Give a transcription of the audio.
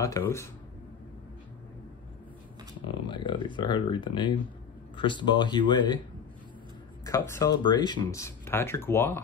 Matos. Oh my god, these are hard to read the name. Cristobal Huet. Cup Celebrations, Patrick Roy.